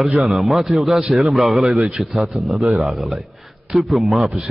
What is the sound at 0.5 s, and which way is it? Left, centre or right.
Mantra, centre.